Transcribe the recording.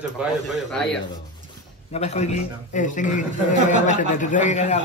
Bahaya, bahaya. Bahaya. Ngapa kowe iki? Sing wis dadi kan.